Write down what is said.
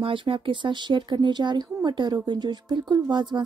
आज मैं आपके साथ शेयर करने जा रही हूँ मटर रोगन जोश, बिल्कुल वाजवान।